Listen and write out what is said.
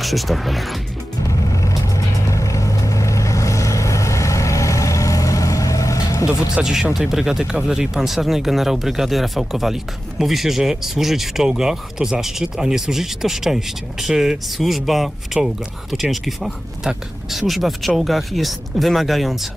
Krzysztof Bolek. Dowódca 10. Brygady Kawalerii Pancernej, generał brygady Rafał Kowalik. Mówi się, że służyć w czołgach to zaszczyt, a nie służyć to szczęście. Czy służba w czołgach to ciężki fach? Tak. Służba w czołgach jest wymagająca.